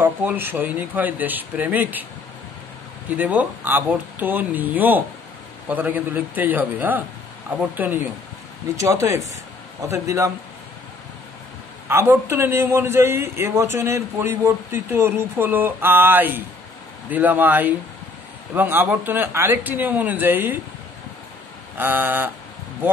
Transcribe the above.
সকল সৈনিক হয় দেশপ্রেমিক। কি দেব? আবর্তনীয়। কথাটা কিন্তু লিখতেই হবে, হ্যাঁ, আবর্তনীয়। নিচে অতএব, অতএব দিলাম। আবর্তনের নিয়ম অনুযায়ী এ বচনের পরিবর্তিত রূপ হলো আই, দিলাম আই. এবং আবর্তনের আরেকটি নিয়ম অনুযায়ী।